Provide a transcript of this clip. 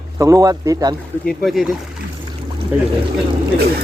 ตรงนู้นว่าติดกัน ไปทีไปทีดิ ไปอยู่เลย